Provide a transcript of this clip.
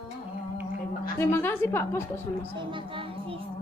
Terima kasih Pak Pos kok sama-sama. Terima kasih.